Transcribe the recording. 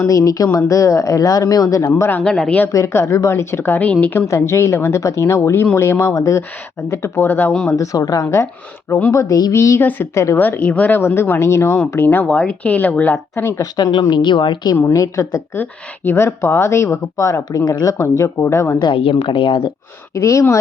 வந்து இன்றைக்கும் வந்து எல்லாருமே வந்து நம்புகிறாங்க. நிறையா பேருக்கு அருள்பாலிச்சிருக்காரு. இன்றைக்கும் தஞ்சையில் வந்து பார்த்திங்கன்னா ஒளி மூலியமாக வந்து வந்துட்டு போகிறதாவும் வந்து சொல்கிறாங்க. ரொம்ப தெய்வீக சித்தருவர். இவரை வந்து வணங்கினோம் அப்படின்னா வாழ்க்கையில் உள்ள அத்தனை கஷ்டங்களும் நீங்கி வாழ்க்கை முன்னேற்றத்துக்கு இவர் பாதை வகுப்பார் அப்படிங்கிறதுல கொஞ்சம் கூட வந்து ஐயம் கிடையாது. இதே மாதிரி.